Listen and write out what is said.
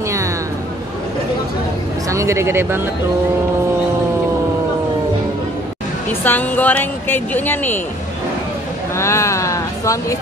Pisangnya gede-gede banget tuh. Pisang goreng kejunya nih. Nah, suami.